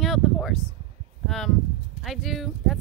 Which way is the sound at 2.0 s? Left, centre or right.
Centre.